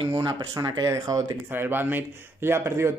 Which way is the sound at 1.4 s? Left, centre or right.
Right.